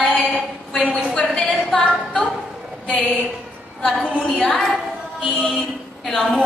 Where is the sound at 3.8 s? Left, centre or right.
Centre.